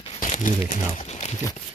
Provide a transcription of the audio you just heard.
ये देखें आप, ठीक है।